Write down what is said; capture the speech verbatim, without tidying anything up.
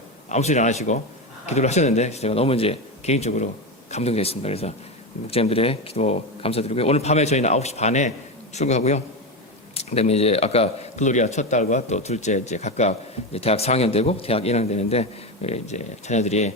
아무 소리 안 하시고 기도를 하셨는데 제가 너무 이제 개인적으로 감동되었습니다. 그래서 목자님들의 기도 감사드리고요. 오늘 밤에 저희는 아홉 시 반에 출국하고요. 그다음에 이제 아까 글로리아 첫 딸과 또 둘째 이제 각각 이제 대학 사 학년 되고 대학 일 학년 되는데 이제 자녀들이.